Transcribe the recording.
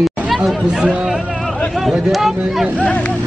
القصوى ودائما.